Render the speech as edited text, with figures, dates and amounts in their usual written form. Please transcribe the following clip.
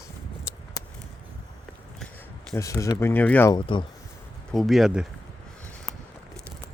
Jeszcze żeby nie wiało, to pół biedy.